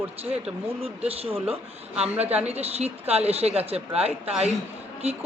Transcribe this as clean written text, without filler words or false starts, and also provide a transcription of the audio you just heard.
করছে। এটা মূল উদ্দেশ্য হলো, আমরা জানি যে শীতকাল এসে গেছে প্রায়, তাই কি।